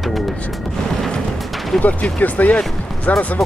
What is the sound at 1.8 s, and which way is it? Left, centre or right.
Speech, left.